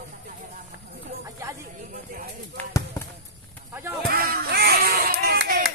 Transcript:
Aji, Aji. Ayo.